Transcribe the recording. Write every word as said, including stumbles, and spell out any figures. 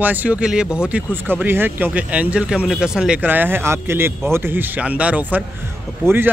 वासियों के लिए बहुत ही खुशखबरी है, क्योंकि एंजल कम्युनिकेशन लेकर आया है आपके लिए एक बहुत ही शानदार ऑफर। पूरी।